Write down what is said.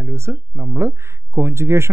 Values നമ്മൾ conjugation.